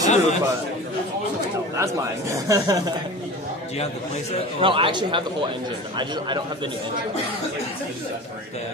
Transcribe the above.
But no, that's mine. Do you have the playset? No, I actually have the whole engine. I don't have the new engine. The